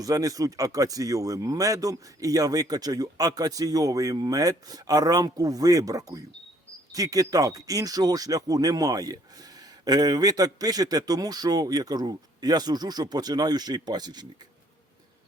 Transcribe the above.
Занесуть акаційовим медом, і я викачаю акаційовий мед, а рамку вибракую. Тільки так, іншого шляху немає. Ви так пишете, тому що, я кажу, я сужу, що починаючий пасічник.